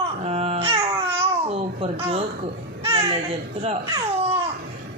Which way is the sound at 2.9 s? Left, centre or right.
Right.